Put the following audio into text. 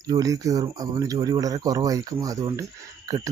ജോലി കയറും. അപ്പോൾ പിന്നെ ജോലി വളരെ കുറവായിരിക്കും. അതുകൊണ്ട് കിട്ടുന്ന.